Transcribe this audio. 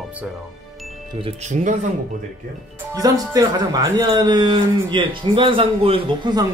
없어요. 그리고 이제 중간 상고 보여드릴게요. 20, 30대가 가장 많이 하는 게 중간 상고에서 높은 상고.